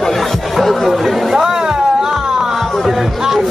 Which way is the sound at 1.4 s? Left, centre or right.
Centre.